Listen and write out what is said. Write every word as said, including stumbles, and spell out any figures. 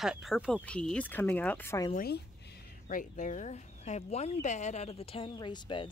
Cut purple peas coming up finally, right there. I have one bed out of the ten raised beds.